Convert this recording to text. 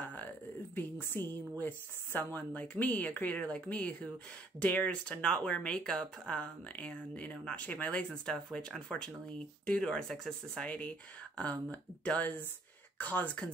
being seen with someone like me, a creator like me, who dares to not wear makeup and, you know, not shave my legs and stuff, which unfortunately, due to our sexist society, does cause